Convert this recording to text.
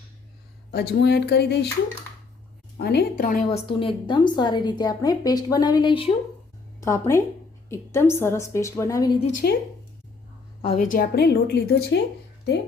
અજમો એડ કરી દઈશું અને ત્રણેય વસ્તુને એકદમ સારી રીતે આપણે પેસ્ટ બનાવી લઈશું. તો આપણે એકદમ સરસ પેસ્ટ બનાવી લીધી છે. હવે જે આપણે લોટ લીધો છે તે